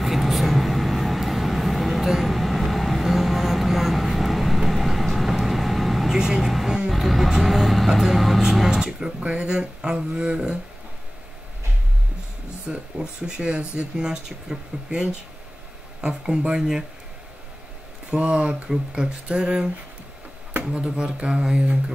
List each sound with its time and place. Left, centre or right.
0.0 s vehicle: centre
6.1 s vehicle: centre
6.4 s speech: centre; by 10.6 s right
12.6 s speech: right
18.1 s speech: right
18.7 s speech: right
20.7 s speech: right